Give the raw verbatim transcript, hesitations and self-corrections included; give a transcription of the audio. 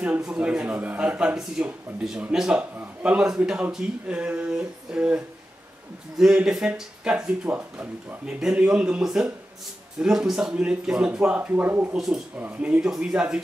Finale bi foofu nga ñàkk par par décision. Par décision. N'est-ce pas? Waaw. Palmarès bi taxaw ci euh, euh, deux défaites, quatre victoires. Quatre victoires. Mais benn yoon nga mës a rëpp sax ñu ne def na trois appuis wala autre chose. Waaw. Mais ñu jox visa.